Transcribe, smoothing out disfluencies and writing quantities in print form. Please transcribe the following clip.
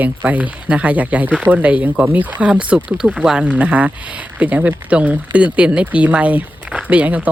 งไปนะคะ อยากจะให้ทุกคนได้หยังก็มีความสุขทุกๆวันนะคะ เป็นหยังเป็นตรงตื่นเต้นในปีใหม่ เป็นหยังต้อง